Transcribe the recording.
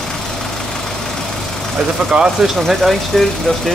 Also Vergaser ist noch nicht eingestellt und da steht.